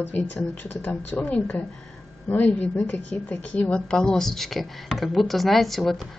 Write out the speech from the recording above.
Вот видите, оно что-то там темненькое, но и видны какие-то такие вот полосочки. Как будто, знаете, вот.